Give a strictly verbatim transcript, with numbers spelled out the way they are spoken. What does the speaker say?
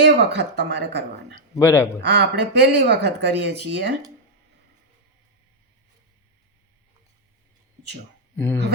વખત તમારે કરવાના. બરાબર. આ આપણે પહેલી વખત કરીએ છીએ. જો. હમ.